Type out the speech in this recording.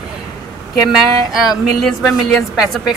कि मैं मिलियंस में मिलियंस पैसे पे।